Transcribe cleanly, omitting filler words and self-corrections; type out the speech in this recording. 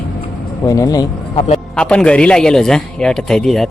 वहिनी नाही आपला आपण घरीला गेलो जा या थैदी जात.